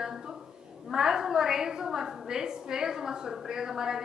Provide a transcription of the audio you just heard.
Mas o Lorenzo uma vez fez uma surpresa maravilhosa.